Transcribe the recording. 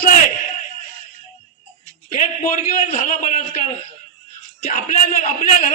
आहे. एक पोरगीवर झाला बलात्कार, ते आपल्या आपल्या घरात.